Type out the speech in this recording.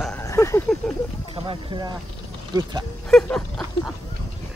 鎌倉豚。